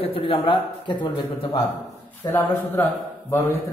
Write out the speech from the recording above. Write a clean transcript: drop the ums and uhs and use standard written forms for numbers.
ক্ষেত্রটির আমরা ক্ষেত্রফল বের করতে পারবো। তাহলে আমরা সুতরাং বর্গক্ষেত্রের।